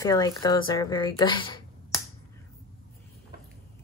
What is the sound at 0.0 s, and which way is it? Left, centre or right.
A woman's voice, centre.